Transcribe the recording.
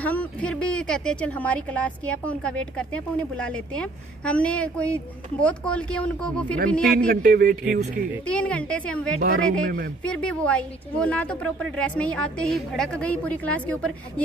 हम फिर भी कहते हैं चल हमारी क्लास की, अपन उनका वेट करते हैं, अपन उन्हें बुला लेते हैं। हमने कोई बहुत कॉल किया उनको, वो फिर भी नहीं आती। 3 घंटे वेट की उसकी, 3 घंटे से हम वेट कर रहे थे, फिर भी वो आई। वो ना तो प्रॉपर ड्रेस में ही आते ही भड़क गई पूरी क्लास के ऊपर।